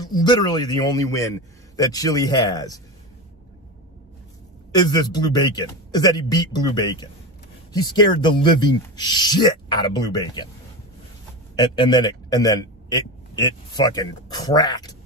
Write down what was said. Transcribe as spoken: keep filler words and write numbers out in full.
Literally the only win that Chili has is this Blue Bacon, is that he beat Blue Bacon. He scared the living shit out of Blue Bacon. And, and then it, and then it, it fucking cracked.